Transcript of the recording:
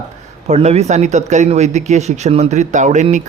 फडणवीस आणि तत्कालीन वैद्यकीय शिक्षण मंत्री तावडेंनी.